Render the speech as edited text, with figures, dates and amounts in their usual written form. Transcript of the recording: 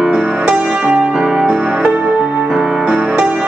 (no speech)